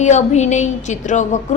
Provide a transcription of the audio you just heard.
અભિનય ચિત્ર.